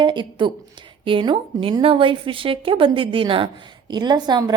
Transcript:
ಇತ್ತು. ಏನು, ನಿನ್ನ ವೈಫ್ ವಿಷಯಕ್ಕೆ ಬಂದಿದ್ದೀನಾ? ಇಲ್ಲ ಸಾಮ್ರಾಟ್.